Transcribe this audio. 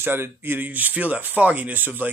You just feel that fogginess of like,